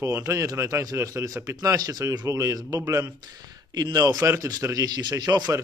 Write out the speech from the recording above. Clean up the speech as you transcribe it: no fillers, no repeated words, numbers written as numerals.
Połączenie, czy najtańsze za 415, co już w ogóle jest bublem. Inne oferty, 46 ofert.